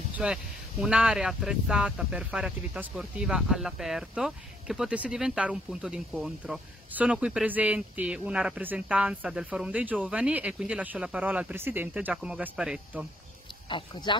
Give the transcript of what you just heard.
Cioè un'area attrezzata per fare attività sportiva all'aperto che potesse diventare un punto d'incontro. Sono qui presenti una rappresentanza del Forum dei Giovani e quindi lascio la parola al Presidente Giacomo Gasparetto. Ecco, già.